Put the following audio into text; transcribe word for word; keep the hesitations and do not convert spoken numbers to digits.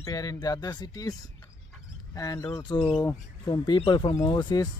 Comparing the other cities and also from people from overseas.